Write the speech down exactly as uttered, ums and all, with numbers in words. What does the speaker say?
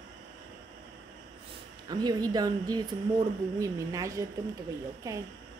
I'm here he done did it to multiple women, not just them three, okay?